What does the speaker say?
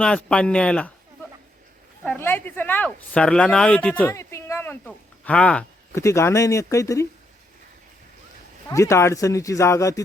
आज पाणी न्यायला. सरलाय तिचं नाव. सरला नाव आहे तिचं. आम्ही पिंगा म्हणतो. हा, ते गाणं आहे ना एक काहीतरी, जिथं अडचणीची जागा.